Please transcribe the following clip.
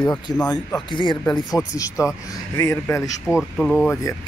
Aki vérbeli focista, vérbeli sportoló, egyébként.